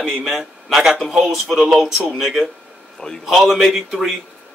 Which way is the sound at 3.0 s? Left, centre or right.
Centre.